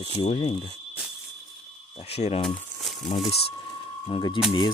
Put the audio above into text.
Aqui hoje ainda. Tá cheirando. Manga de mesa.